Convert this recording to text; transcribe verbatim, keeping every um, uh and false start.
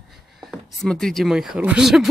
Смотрите, мои хорошие.